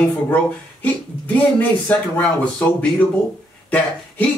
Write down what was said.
For growth. DNA's second round was so beatable that he